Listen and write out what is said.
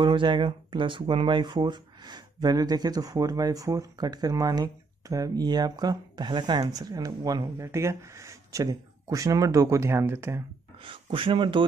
हो जाएगा plus 1/4, value देखें तो 4/4 कट कर मान 1, तो ये आपका पहला का आंसर यानी 1 हो गया, ठीक है। चलिए क्वेश्चन नंबर 2 को ध्यान देते हैं। Question number 2।